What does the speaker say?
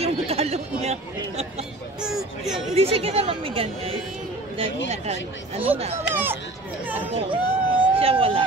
Yung kalo niya. Hindi siya kinalamigan, guys. Dahil ano na, ako. Siya wala.